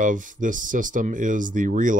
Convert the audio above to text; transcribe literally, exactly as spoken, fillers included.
Of this system is the relay.